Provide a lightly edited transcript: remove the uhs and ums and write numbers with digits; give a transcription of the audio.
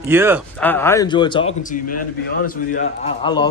Yeah, I enjoy talking to you, man. To be honest with you, I lost.